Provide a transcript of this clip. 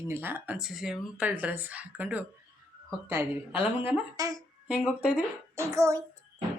ಏನಿಲ್ಲ, ಒಂದು simple dress ಹಾಕೊಂಡು ಹೋಗ್ತಾ ಇದ್ದೀವಿ ಅಲ್ಲ ಮಂಗನ? ಹೆಂಗೆ ಹೋಗ್ತಾ ಇದ್ದೀವಿ?